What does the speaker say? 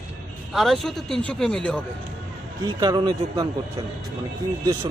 250 থেকে 300 ফ্যামিলি হবে। কি কারণে যোগদান করছেন, মানে কি উদ্দেশ্য?